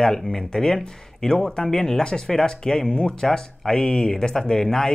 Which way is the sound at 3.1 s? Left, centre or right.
Centre.